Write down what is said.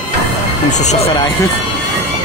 Тому що шахрай.